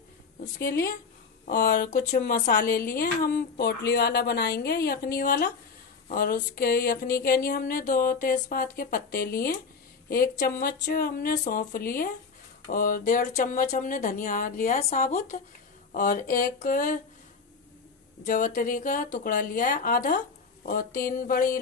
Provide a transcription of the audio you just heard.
उसके लिए। और कुछ मसाले लिए, हम पोटली वाला बनाएंगे, यखनी वाला। और उसके यखनी के लिए हमने 2 तेज़पात के पत्ते लिए, 1 चम्मच हमने सौंफ लिए और 1.5 चम्मच हमने धनिया लिया है साबुत, और 1 जवतरी का टुकड़ा लिया है आधा, और 3 बड़ी।